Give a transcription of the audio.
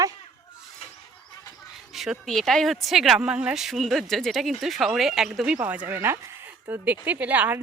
সত্যি এটাই হচ্ছে গ্রাম বাংলার সৌন্দর্য, যেটা কিন্তু শহরে একদমই পাওয়া যাবে না। তো দেখতে পেলে আর।